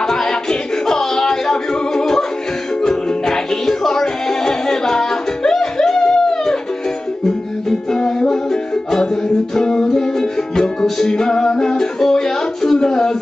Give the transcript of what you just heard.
ば焼き I love you うなぎ forever。うなぎパイはアダルトでよこしまなおやつだ。